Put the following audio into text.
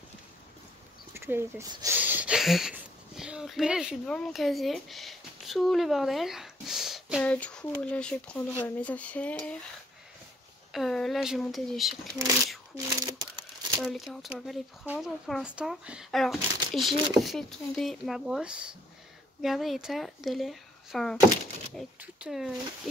Je te la déteste. Donc là, je suis devant mon casier. Tout le bordel. Du coup, là, je vais prendre mes affaires. Là, j'ai monté des châtelons. Du coup, les carottes, on va pas les prendre pour l'instant. Alors, j'ai fait tomber ma brosse. Regardez l'état de l'air. Enfin, elle est toute.